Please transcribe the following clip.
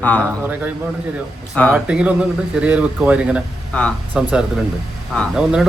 കുറെ കഴിയുമ്പോൾ ശരിയാവും. സ്റ്റാർട്ടിങ്ങിലൊന്നും ഇങ്ങോട്ട് ചെറിയൊരു വെക്കുമാതിരി ഇങ്ങനെ സംസാരത്തിലുണ്ട്. പിന്നെ ഒന്ന് രണ്ട്.